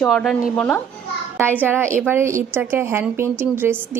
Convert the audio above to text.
Order নিব না। তাই যারা এবারের ঈদটাকে hand painting dress.